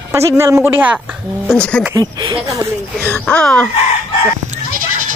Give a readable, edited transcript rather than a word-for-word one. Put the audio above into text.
Pasignal mo ko diha. Unsa kay? Ah.